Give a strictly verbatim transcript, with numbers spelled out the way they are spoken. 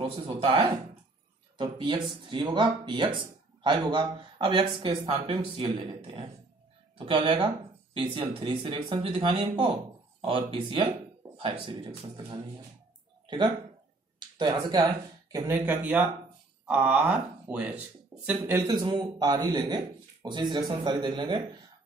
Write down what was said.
Process होता है। तो P x three होगा, P x five होगा। अब एक्स के स्थान पे हम सी एल ले लेते हैं, तो क्या हो जाएगा, P C L three से रिएक्शन भी दिखानी है हमको और P C L five से भी रिएक्शन दिखानी है, ठीक है। तो यहां से क्या है कि हमने क्या किया, R O H, सिर्फ एल्किल समूह आर ही लेंगे, उसी से रिएक्शन सारी देख लेंगे।